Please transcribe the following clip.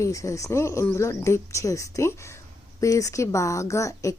పీసెస్ని ఇందులో డిప్ చేస్తే పీస్కి బాగా.